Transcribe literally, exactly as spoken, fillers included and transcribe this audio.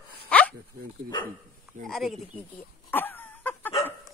ಅರೆಗೆ ದಿಕ್ಕಿಗೆ.